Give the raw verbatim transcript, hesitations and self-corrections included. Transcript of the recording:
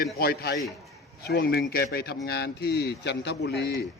เป็นพลอยไทย ช่วงหนึ่งแกไปทำงานที่จันทบุรี